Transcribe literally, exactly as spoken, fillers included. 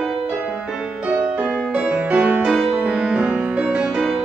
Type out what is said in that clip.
(no speech)